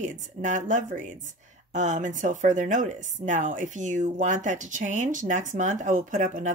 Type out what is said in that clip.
Not love reads, until further notice. Now, if you want that to change, next month I will put up another.